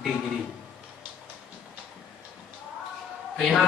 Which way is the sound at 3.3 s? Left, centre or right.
Centre.